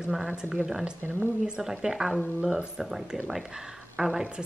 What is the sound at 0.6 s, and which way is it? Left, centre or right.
Speech, centre.